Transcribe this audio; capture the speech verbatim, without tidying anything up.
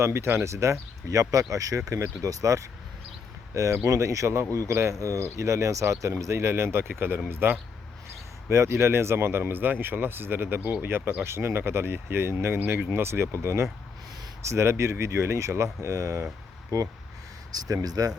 Bir tanesi de yaprak aşı kıymetli dostlar. Ee, bunu da inşallah uygula e, ilerleyen saatlerimizde, ilerleyen dakikalarımızda veya ilerleyen zamanlarımızda inşallah sizlere de bu yaprak aşının ne kadar ne, ne, nasıl yapıldığını sizlere bir video ile inşallah e, bu sitemizde.